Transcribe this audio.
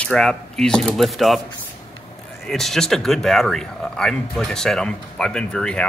Strap, easy to lift up. It's just a good battery. Like I said, I've been very happy.